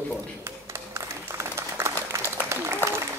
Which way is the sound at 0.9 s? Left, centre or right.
Right.